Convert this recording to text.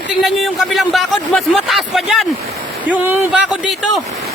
Tingnan nyo yung kabilang bakod, mas mataas pa dyan. Yung bakod dito.